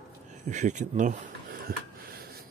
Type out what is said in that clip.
If you can, no.